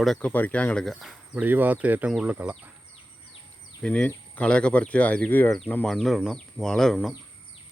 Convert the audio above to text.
അവിടെയൊക്കെ പറിക്കാൻ കിടക്കുക. ഇവിടെ ഈ ഭാഗത്ത് ഏറ്റവും കൂടുതൽ കള. പിന്നെ കളയൊക്കെ പറിച്ച് അരിക് കെട്ടണം, മണ്ണിടണം, വളമിടണം.